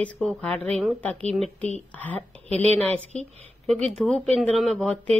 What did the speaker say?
इसको उखाड़ रही हूँ ताकि मिट्टी हिले ना इसकी, क्योंकि धूप इन दिनों में बहुत तेज।